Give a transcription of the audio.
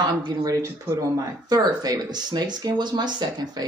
I'm getting ready to put on my third favorite. The snakeskin was my second favorite.